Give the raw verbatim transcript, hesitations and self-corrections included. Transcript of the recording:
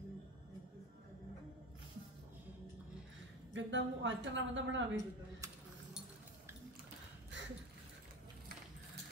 गंदा मुंह आज तक ना बंदा बनावे।